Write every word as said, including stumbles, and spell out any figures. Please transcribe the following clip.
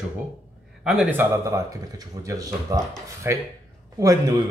شوفوا عندنا les salades راه كما كتشوفوا ديال الجرده frais وهاد النويوي.